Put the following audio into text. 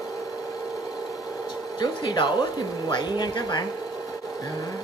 Trước khi đổ thì mình quậy nha các bạn. Đó.